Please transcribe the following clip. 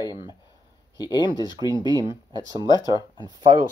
He aimed his green beam at some litter and foul.